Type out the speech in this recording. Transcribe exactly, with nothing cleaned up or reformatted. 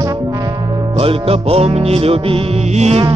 Только помни, люби.